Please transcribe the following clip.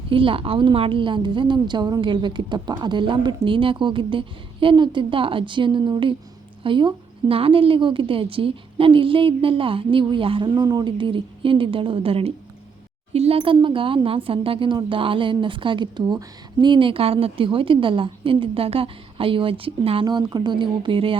ಇಲ್ಲ, ಅವನು ಮಾಡಲಿಲ್ಲ ಅಂದಿದ್ರೆ ನಮ್ಮ ಜವರಂಗೆ ಹೇಳ್ಬೇಕಿತ್ತಪ್ಪ, ಅದೆಲ್ಲ ಬಿಟ್ಟು ನೀನು ಯಾಕೆ ಹೋಗಿದ್ದೆ ಎನ್ನುತ್ತಿದ್ದ ಅಜ್ಜಿಯನ್ನು ನೋಡಿ, ಅಯ್ಯೋ ನಾನೆಲ್ಲಿಗೆ ಹೋಗಿದ್ದೆ ಅಜ್ಜಿ, ನಾನು ಇಲ್ಲೇ ಇದ್ನಲ್ಲ, ನೀವು ಯಾರನ್ನೋ ನೋಡಿದ್ದೀರಿ ಎಂದಿದ್ದಳು ಧರಣಿ. ಇಲ್ಲ ಕಣ್ಮಗ, ನಾನು ಸಂದಾಗೆ ನೋಡ್ದೆ, ಆಲೆ ನಸ್ಕಾಗಿತ್ತು, ನೀನೇ ಕಾರ್ನತ್ತಿ ಹೋಯ್ತಿದ್ದಲ್ಲ ಎಂದಿದ್ದಾಗ, ಅಯ್ಯೋ ಅಜ್ಜಿ, ನಾನು ಅಂದ್ಕೊಂಡು ನೀವು ಬೇರೆ.